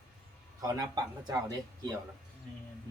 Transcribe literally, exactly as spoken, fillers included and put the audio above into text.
เขานาปังเขาเจ้าเด้เกี่ยวแล้ว แม่น